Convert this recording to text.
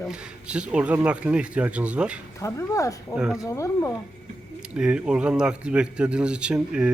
Siz organ nakline ihtiyacınız var. Tabii var. Olmaz olur mu? Organ nakli beklediğiniz için.